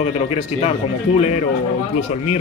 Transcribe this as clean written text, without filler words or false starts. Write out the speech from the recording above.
Que te lo quieres quitar, como Cooler o incluso el Mirror.